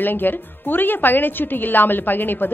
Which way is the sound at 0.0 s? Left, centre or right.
Left.